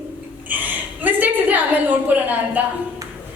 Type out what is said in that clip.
Mistakes ಇದ್ರೆ ಆಮೇಲೆ ನೋಡ್ಕೊಳ್ಳೋಣ ಅಂತ.